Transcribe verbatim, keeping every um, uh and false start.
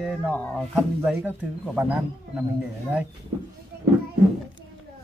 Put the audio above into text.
Nọ khăn giấy các thứ của bàn ăn là mình để ở đây.